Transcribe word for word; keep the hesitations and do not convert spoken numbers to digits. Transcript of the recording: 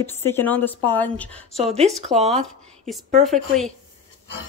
Keeps sticking on the sponge. So this cloth is perfectly.